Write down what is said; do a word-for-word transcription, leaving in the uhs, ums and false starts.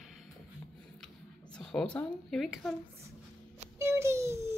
So hold on, here he comes. Beauty!